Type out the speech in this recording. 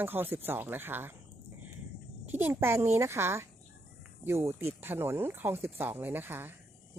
คลอง 12 นะคะ ที่ดินแปลงนี้นะคะ อยู่ติดถนนคลอง 12 เลยนะคะ